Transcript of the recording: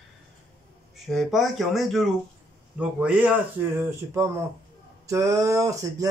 Je savais pas qu'on met de l'eau. Donc vous voyez, hein, c'est pas menteur, c'est bien.